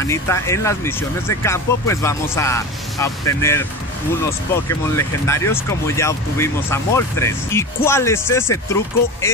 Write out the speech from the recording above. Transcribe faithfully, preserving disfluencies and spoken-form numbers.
En las misiones de campo, pues vamos a, a obtener unos Pokémon legendarios como ya obtuvimos a Moltres. ¿Y cuál es ese truco?